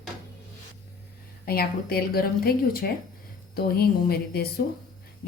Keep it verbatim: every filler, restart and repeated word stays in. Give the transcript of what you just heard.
અહીંયા આપણું તેલ ગરમ થઈ ગયું છે, તો હિંગ ઉમેરી દઈશું.